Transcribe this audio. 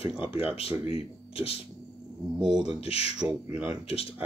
Think I'd be absolutely just more than distraught, you know, just